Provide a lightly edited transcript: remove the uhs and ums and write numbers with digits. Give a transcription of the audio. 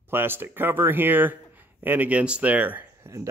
Plastic cover here and against there. And